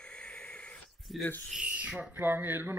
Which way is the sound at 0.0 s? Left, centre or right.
Left.